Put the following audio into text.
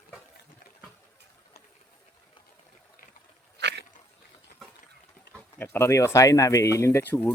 എത്ര ദിവസമായി വെയിലിന്റെ ചൂട്.